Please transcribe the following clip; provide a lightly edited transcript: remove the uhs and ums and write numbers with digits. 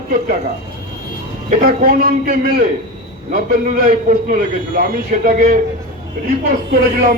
টাকা, এটা কোন অঙ্কে মেলে? নবেন্দুদা এই প্রশ্ন রেখেছিল, আমি সেটাকে রিপোস্ট করেছিলাম।